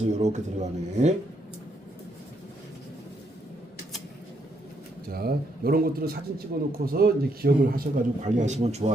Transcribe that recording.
이렇게 들어가네. 자, 이런 것들을 사진 찍어 놓고서 이제 기억을 하셔가지고 관리하시면 좋아요.